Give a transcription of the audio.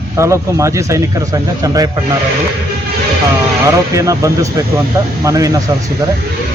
ತಾಲೂಕು ಮಾಜಿ ಸೈನಿಕರ ಸಂಘ ಚನ್ನರಾಯಪಟ್ಟಣರವರು ಆರೋಪಿಯನ್ನು ಬಂಧಿಸಬೇಕು ಅಂತ ಮನವಿಯನ್ನು ಸಲ್ಲಿಸಿದ್ದಾರೆ.